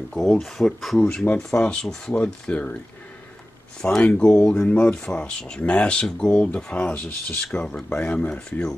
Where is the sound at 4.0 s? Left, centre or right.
Centre.